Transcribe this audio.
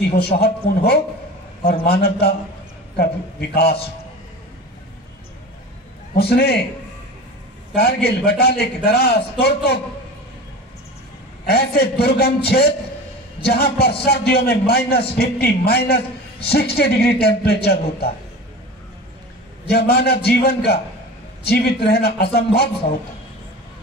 हो, सौहार्दपूर्ण हो और मानवता का विकास हो। उसने कारगिल, बटालिक, दरास, तोरतोक ऐसे दुर्गम क्षेत्र जहां पर सर्दियों में -50, -60 डिग्री टेम्परेचर होता है, जहां मानव जीवन का जीवित रहना असंभव होता है।